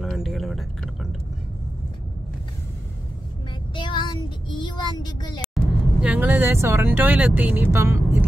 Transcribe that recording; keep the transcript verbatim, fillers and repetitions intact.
വണ്ടികൾ ഇവിടെ കിടപ്പുണ്ട്. മറ്റേ വണ്ടി, ഈ വണ്ടികൾ. ഞങ്ങളിതേ സൊറന്റോയിലെത്തി. ഇനിയിപ്പം.